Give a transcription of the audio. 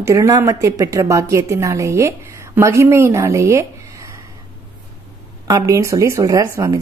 திருநாமத்தை பெற்ற பாக்கியத்தினாலேயே, மகிமையினாலேயே அப்படின்னு சொல்லி சொல்றார் சுவாமி.